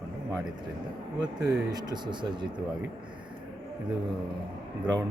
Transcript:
ಮಾಡಿದ್ದರಿಂದ ಇವತ್ತು ಇಷ್ಟು ಸುಸಜ್ಜಿತವಾಗಿ ಇದು ಗ್ರೌಂಡ್.